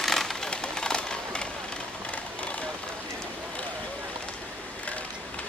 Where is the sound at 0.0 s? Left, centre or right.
Centre; by 2.7 s left.